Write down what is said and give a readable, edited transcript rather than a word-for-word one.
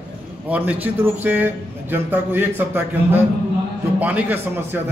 और निश्चित रूप से जनता को एक सप्ताह के अंदर जो पानी का समस्या था।